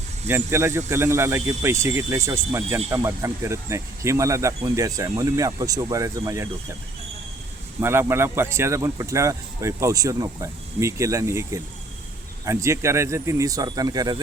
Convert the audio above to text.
जनतेला जो कलंक लागला की पैसे घेतल्याशिवाय जनता मतदान करत नाही, हे मला दाखवून द्यायचं आहे. म्हणून मी अपक्ष उभारायचं माझ्या डोक्यात आहे. मला मला पक्षाचा पण कुठल्या पावशेर नको आहे. मी केलं आणि हे केलं आणि जे करायचं ते निस्वार्थानं करायचं.